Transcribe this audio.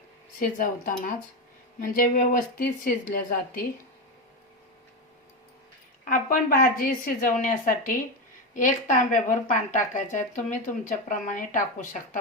शिजवतानाच, म्हणजे व्यवस्थित शिजल्या जाते. आपण भाजी शिजवण्यासाठी एक तांब्याभर पाणी टाकायचं आहे, तुम्ही तुमच्याप्रमाणे टाकू शकता.